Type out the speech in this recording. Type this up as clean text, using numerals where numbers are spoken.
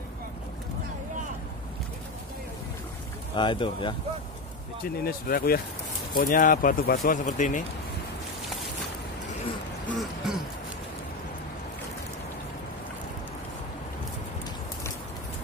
Nah itu ya. Licin ini saudaraku ya. Pokoknya batu-batuan seperti ini.